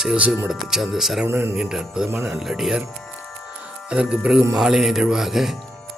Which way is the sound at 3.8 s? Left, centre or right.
Centre.